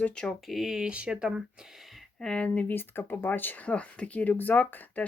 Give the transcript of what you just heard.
І ще там невістка побачила такий рюкзак, теж.